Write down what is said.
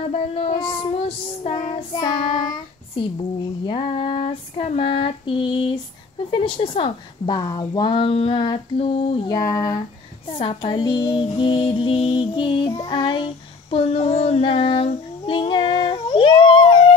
Labanos, mustasa, sibuyas, kamatis. We finish the song. Bawang at luya, sa paligid-ligid ay puno ng linga. Yay!